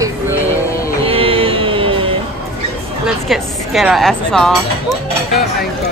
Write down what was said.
Yay. Let's get our asses off.